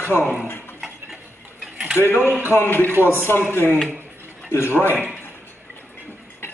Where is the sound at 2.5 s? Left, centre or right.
Left.